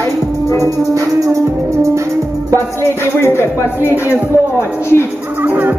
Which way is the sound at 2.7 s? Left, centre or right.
Left.